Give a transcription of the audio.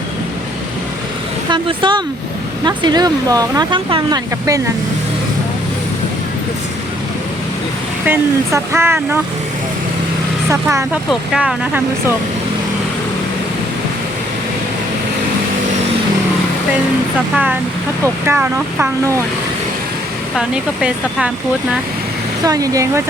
ທ່ານຜູ້ຊົມເນາະ ຊິລືມບອກເນາະ ທາງຝັ່ງນັ້ນກໍເປັນສະພານเนาะ สะพานพระปกเกล้านะท่านผู้ชม เป็นสะพานพระปกเกล้าเนาะ ฝั่งโน้น ฝั่งนี้ก็เป็นสะพานพุทธนะ ช่วงเย็นๆ ก็จ